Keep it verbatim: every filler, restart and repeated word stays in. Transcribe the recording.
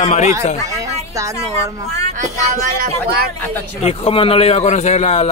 La Maritza. Esta Norma. Andaba la Guaqui. ¿Y cómo no le iba a conocer la, la